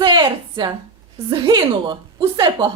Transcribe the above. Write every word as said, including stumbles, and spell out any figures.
Серця згинуло усе погане.